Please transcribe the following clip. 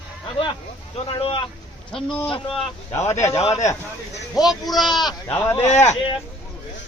94. 96. જવા દે, જવા દે. હો પૂરા. જવા દે. એક.